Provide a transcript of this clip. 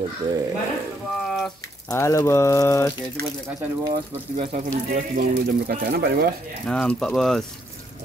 Bos. Halo, Bos. Oke, coba lihat kaca nih, Bos. Seperti biasa, sambil pulas, bang lu jam berkaca. Nampak nih, Bos? Nampak, Bos.